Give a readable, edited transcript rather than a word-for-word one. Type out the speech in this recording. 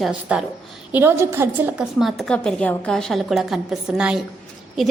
చేస్తారు. ఈరోజు ఖర్చులు అకస్మాత్తుగా పెరిగే అవకాశాలు కూడా కనిపిస్తున్నాయి. ఇది.